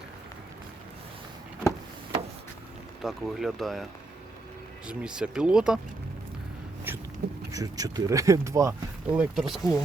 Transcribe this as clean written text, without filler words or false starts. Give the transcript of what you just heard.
Так виглядає з місця пілота. 4, 2 електроскло.